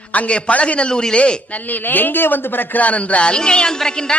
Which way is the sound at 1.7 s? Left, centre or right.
Left.